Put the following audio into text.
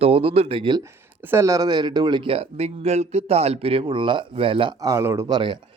തോന്നുന്നുണ്ടെങ്കിൽ സെല്ലറെ നേരിട്ട് വിളിക്കുക. നിങ്ങൾക്ക് താല്പര്യമുള്ള വില ആളോട് പറയുക.